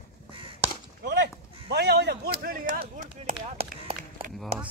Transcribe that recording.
बढ़िया हो जा, गुड फील्डिंग यार, गुड फील्डिंग यार। बहुत।